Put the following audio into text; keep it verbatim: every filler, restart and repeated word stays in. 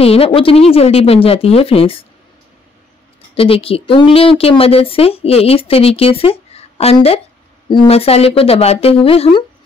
है ना उतनी ही जल्दी बन जाती है फ्रेंड्स। तो देखिए उंगलियों की मदद से ये इस तरीके से अंदर मसाले को दबाते हुए हम।